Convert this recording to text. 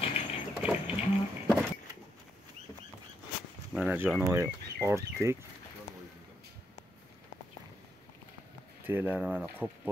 Mana jonivoy ortdik. Telari mana qop.